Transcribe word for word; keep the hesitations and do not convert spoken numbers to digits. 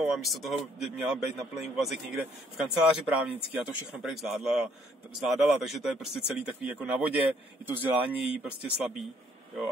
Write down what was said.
A místo toho měla být na plný úvazek někde v kanceláři právnický a to všechno prej zvládla, zvládala, takže to je prostě celý takový jako na vodě, i to vzdělání její prostě slabý. Jo.